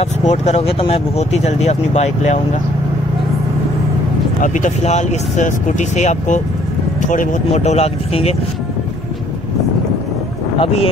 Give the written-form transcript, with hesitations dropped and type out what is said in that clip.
आप सपोर्ट करोगे तो मैं बहुत ही जल्दी अपनी बाइक ले आऊँगा। अभी तो फ़िलहाल इस स्कूटी से आपको थोड़े बहुत मोटो व्लॉग दिखेंगे। अभी ये।